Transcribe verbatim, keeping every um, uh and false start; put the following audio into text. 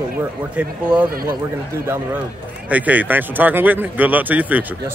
What we're, we're capable of and what we're gonna do down the road. Hey, Cade, thanks for talking with me. Good luck to your future. Yes.